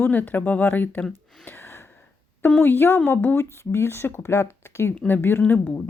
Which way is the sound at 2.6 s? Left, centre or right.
Left.